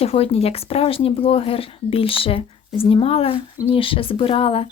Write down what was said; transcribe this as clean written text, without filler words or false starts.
Сьогодні, як справжній блогер, більше знімала, ніж збирала.